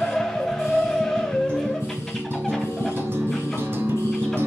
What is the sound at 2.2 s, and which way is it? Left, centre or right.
Music, left.